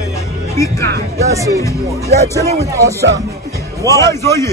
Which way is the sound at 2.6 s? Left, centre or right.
Centre.